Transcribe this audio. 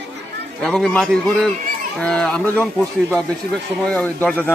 এবং এই মাটির ঘরের আমরা যখন করছি বা বেশিরভাগ সময় ওই দরজা।